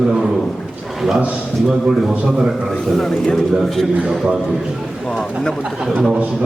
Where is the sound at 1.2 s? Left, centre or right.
Right.